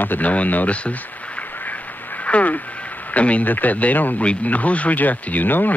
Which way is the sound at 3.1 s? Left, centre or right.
Left.